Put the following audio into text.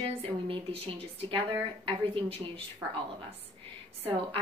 And we made these changes together. Everything changed for all of us. So.